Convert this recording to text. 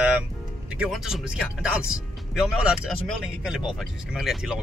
Det går inte som det ska, inte alls. Vi har målat, alltså målningen gick väldigt bra faktiskt. Vi ska måla ett till.